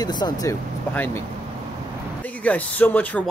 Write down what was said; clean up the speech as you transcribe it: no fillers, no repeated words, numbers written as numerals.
See the sun too. It's behind me. Thank you guys so much for watching.